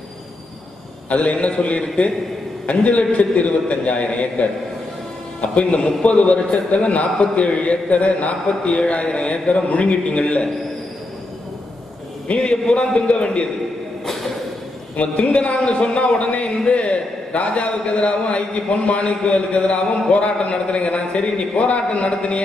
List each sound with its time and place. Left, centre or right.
1.0 s a man's voice: left
12.4 s a man's voice: left
14.0 s a sound: centre
15.0 s a man's voice: left